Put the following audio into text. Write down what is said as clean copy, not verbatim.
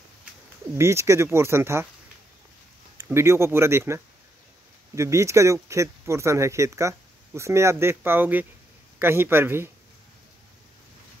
बीच का जो पोर्शन था, वीडियो को पूरा देखना, जो बीच का जो खेत पोर्शन है खेत का, उसमें आप देख पाओगे कहीं पर भी।